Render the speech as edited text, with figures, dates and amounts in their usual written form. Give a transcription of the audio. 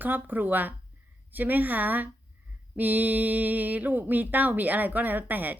ครอบครัว ใช่ไหมคะ มีลูกมีเต้ามีอะไรก็แล้วแต่